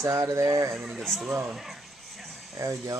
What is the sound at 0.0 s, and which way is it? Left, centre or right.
Speech, right.